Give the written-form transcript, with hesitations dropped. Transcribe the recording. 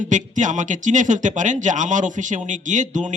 ব্যক্তি আমাকে চিনে ফেলতে পারেন যে আমার অফিসে উনি গিয়ে দুর্নীতি।